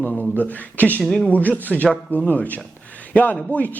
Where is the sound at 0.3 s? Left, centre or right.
Left.